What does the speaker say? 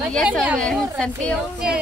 Y eso en el sentido.